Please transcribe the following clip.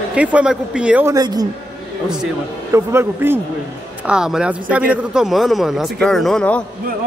Quem foi mais cupim, eu ou neguinho? Você, mano. Eu fui mais cupim? Foi. Ah, mano, é as vitaminas que eu tô tomando, mano. As pernonas, ó. Mano,